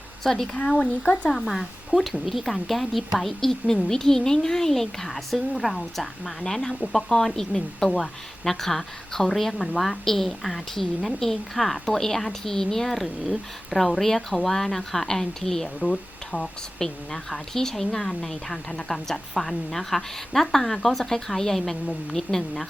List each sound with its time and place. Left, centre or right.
0.2 s speech: centre
1.3 s a woman's voice: centre